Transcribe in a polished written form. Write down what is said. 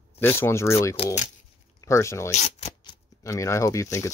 This one's really cool, personally. I mean, I hope you think it's